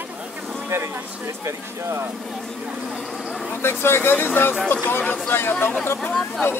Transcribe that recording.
Vamos ter que se organizar os fotógrafos aí, dá uma atrapalhada.